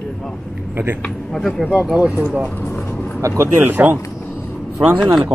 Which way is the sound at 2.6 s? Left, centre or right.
Left.